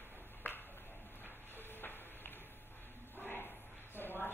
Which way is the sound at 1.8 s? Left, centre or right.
Left.